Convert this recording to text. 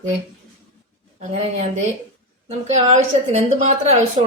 അങ്ങനെ ഞാൻ നമുക്ക് ആവശ്യത്തിന് എന്തുമാത്രം ആവശ്യം.